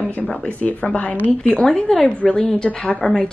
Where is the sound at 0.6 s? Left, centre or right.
Left.